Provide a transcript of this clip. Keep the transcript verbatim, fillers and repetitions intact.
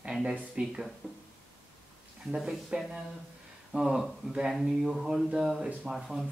and a speaker. The back panel, uh, when you hold the smartphone.